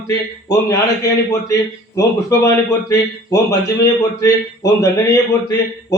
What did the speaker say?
ஓம் ஞானக்கேணி போற்றி, ஓம் புஷ்பபாணி போற்றி, ஓம் பஞ்சமியை போற்றி, ஓம் தண்டனியை போற்றி.